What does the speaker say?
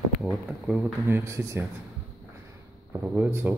Вот такой вот университет. Проводится.